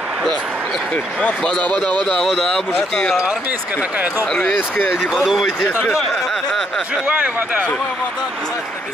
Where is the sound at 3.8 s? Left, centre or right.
Right.